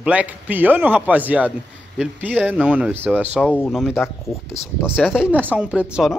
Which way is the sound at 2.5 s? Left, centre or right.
Centre.